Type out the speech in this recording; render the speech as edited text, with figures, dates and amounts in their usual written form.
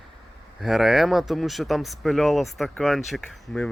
ГРМа, тому що там спиляла стаканчик. Ми